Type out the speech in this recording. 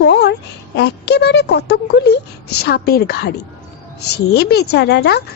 পর একেবারে কতকগুলি সাপের ঘাড়ে। সে বেচারারা।